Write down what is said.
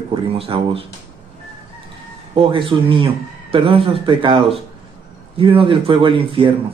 Recurrimos a vos. Oh Jesús mío, perdona nuestros pecados, líbranos del fuego del infierno.